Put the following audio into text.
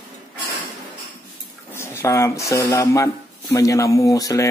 Selamat menyelamu.